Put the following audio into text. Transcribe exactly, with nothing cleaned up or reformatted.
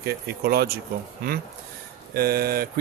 Ecologico. Mm? Eh,